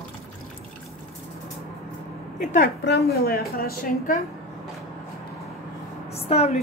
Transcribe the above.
Итак, промыла я хорошенько. Ставлю.